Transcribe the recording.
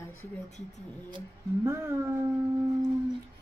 She got TTN. Mom.